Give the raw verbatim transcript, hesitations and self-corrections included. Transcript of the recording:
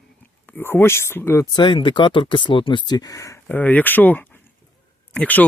Хвощ – це індикатор кислотності. Якщо, якщо